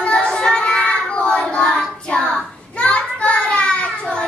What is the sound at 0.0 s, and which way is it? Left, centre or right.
Child singing, centre.